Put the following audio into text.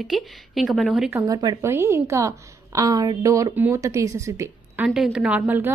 ఇంకా మనోహరి కంగారు పడిపోయి ఇంకా ఆ డోర్ మూత తీసేసిద్ది. అంటే ఇంకా నార్మల్గా.